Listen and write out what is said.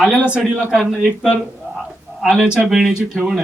आल्याला सडीला कारण एक तर आल्याच्या बेण्याची ठेवण आहे.